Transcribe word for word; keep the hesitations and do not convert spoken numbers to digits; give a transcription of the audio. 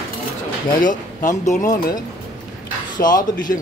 जो हम दोनों ने सात डिशें।